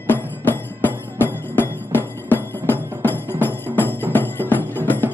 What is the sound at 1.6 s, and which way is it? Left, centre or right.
Music, left.